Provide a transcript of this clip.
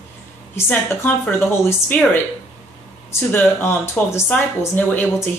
He sent the Comforter, the Holy Spirit, to the 12 disciples, and they were able to